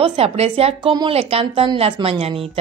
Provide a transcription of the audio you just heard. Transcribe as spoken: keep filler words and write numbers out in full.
Se aprecia cómo le cantan las mañanitas.